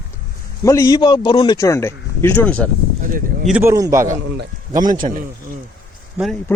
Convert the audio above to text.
మళ్ళీ ఈ బాగా బరువు ఉంది చూడండి, ఇది చూడండి సార్, ఇది బరువు ఉంది బాగా, గమనించండి. మరి ఇప్పుడు.